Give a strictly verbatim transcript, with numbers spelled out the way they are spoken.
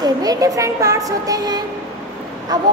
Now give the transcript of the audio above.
के भी different parts होते हैं। अब वो।